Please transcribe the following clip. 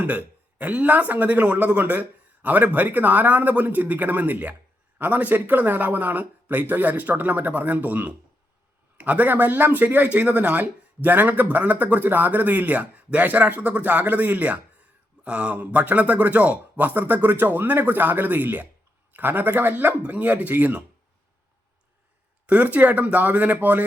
ഉണ്ട്, എല്ലാ സംഗതികളും ഉള്ളത് കൊണ്ട് അവരെ ഭരിക്കുന്ന ആരാണെന്ന് പോലും ചിന്തിക്കണമെന്നില്ല. അതാണ് ശരിക്കുള്ള നേതാവെന്നാണ് പ്ലേറ്റോ അരിസ്റ്റോട്ടലോ മറ്റോ പറഞ്ഞെന്ന് തോന്നുന്നു. അദ്ദേഹം എല്ലാം ശരിയായി ചെയ്യുന്നതിനാൽ ജനങ്ങൾക്ക് ഭരണത്തെക്കുറിച്ചൊരു ആകുലതയില്ല, ദേശരാഷ്ട്രത്തെക്കുറിച്ച് ആകുലതയില്ല, ഭക്ഷണത്തെക്കുറിച്ചോ വസ്ത്രത്തെക്കുറിച്ചോ ഒന്നിനെക്കുറിച്ച് ആകുലതയില്ല. കാരണം അദ്ദേഹം എല്ലാം ഭംഗിയായിട്ട് ചെയ്യുന്നു. തീർച്ചയായിട്ടും ദാവീദിനെ പോലെ.